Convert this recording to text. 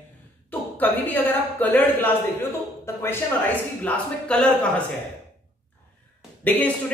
तो कभी भी अगर आप कलर्ड ग्लास देख रहे हो तो the question arise कि ग्लास में कलर कहां से आया। देखिए स्टूडेंट।